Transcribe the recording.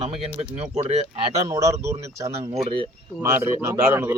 ನಮಗೇನ್ ಬೇಕು ನೀವು ಕೊಡ್ರಿ. ಆಟ ನೋಡಾರ ದೂರ ನಿಂತು ಚೆನ್ನಾಗಿ ನೋಡ್ರಿ, ಮಾಡ್ರಿ, ನಾವು ಬ್ಯಾಡ ಅನ್ನೋದಿಲ್ಲ.